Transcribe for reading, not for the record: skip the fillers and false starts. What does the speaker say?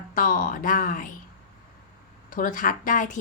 ต่อได้ โทรทัศน์ได้